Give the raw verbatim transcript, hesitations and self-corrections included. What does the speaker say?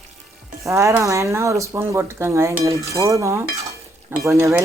காரம் வேணால் ஒரு ஸ்பூன் போட்டுக்கோங்க, எங்களுக்கு போதும். நான் கொஞ்சம்.